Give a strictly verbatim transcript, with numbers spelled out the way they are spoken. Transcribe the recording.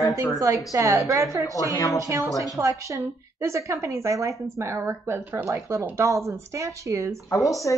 And things like that. Bradford Exchange, or Hamilton Exchange, Hamilton Collection. Collection. Those are companies I license my artwork with for like little dolls and statues. I will say.